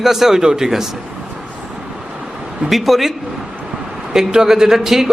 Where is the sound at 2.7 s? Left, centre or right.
Centre.